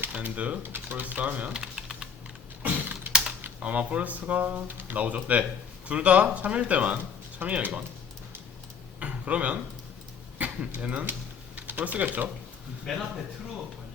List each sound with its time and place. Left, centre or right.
0.1 s speech: right
2.6 s typing: right
3.6 s speech: right
9.0 s a sound: right
10.8 s speech: right
12.8 s speech: centre